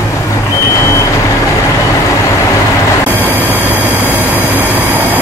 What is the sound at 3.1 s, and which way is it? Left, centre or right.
Vehicle, right.